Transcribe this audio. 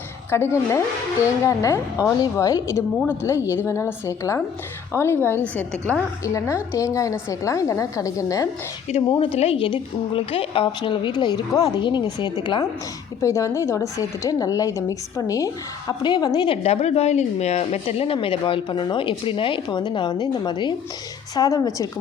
கடுகெண்ணெய், தேங்காய் எண்ணெய், olive oil, இது மூணுத்தில் எது வேணாலும் சேர்க்கலாம். ஆலிவ் ஆயில் சேர்த்துக்கலாம், இல்லைன்னா தேங்காய் எண்ணெய் சேர்க்கலாம், இல்லைன்னா கடுகெண்ணெய். இது மூணுத்தில் எது உங்களுக்கு ஆப்ஷனல் வீட்டில் இருக்கோ அதையே நீங்கள் சேர்த்துக்கலாம். இப்போ இதை வந்து இதோட சேர்த்துட்டு நல்லா இதை மிக்ஸ் பண்ணி அப்படியே வந்து இதை டபுள் பாயிலிங் மெத்தடில் நம்ம இதை பாயில் பண்ணணும். எப்படின்னா, இப்போ வந்து நான் வந்து இந்த மாதிரி சாதம் வச்சுருக்கும்.